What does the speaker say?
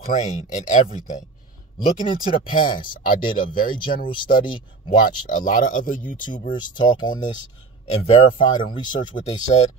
Ukraine and everything. Looking into the past, I did a very general study, watched a lot of other YouTubers talk on this, and verified and researched what they said.